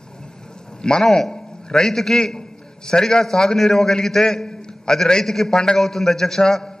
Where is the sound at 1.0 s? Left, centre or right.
Centre.